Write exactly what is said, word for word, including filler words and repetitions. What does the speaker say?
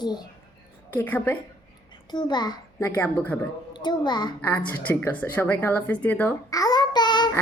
কে খাবে? তুবা। নাকি আব্বু খাবে? তুবা। আচ্ছা ঠিক আছে, সবাইকে আল্লাহ হাফেজ দিয়ে দাও। আল্লাহ হাফেজ।